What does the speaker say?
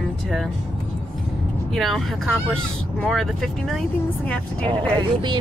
To, you know, accomplish more of the 50 million things we have to do today. You'll be